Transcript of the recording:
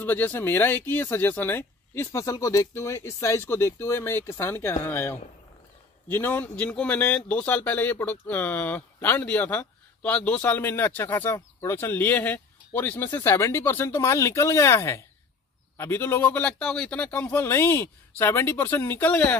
इस वजह से मेरा एक ही ये सजेशन है, इस फसल को देखते हुए, इस साइज को देखते हुए मैं एक किसान के यहाँ आया हूँ जिनको मैंने 2 साल पहले ये प्रोडक्ट प्लांट दिया था, तो आज 2 साल में इनने अच्छा खासा प्रोडक्शन लिए हैं और इसमें से 70% तो माल निकल गया है। अभी तो लोगों को लगता होगा इतना कम फल, नहीं, 70% निकल गया।